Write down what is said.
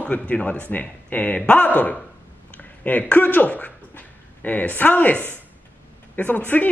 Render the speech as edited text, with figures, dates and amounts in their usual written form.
服っていうのがですね、バートル、空調服、3S で、その次。